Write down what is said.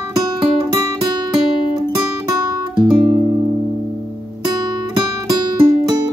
(no speech)